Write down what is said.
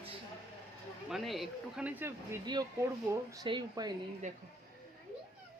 মানে একটুখানি যে ভিডিও করব সেই উপায় নেই। দেখো।